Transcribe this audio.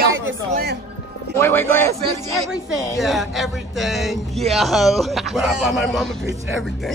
Wait, go ahead, say it again. Everything. Yeah, everything. Yeah, ho. But I buy my mama bitch everything.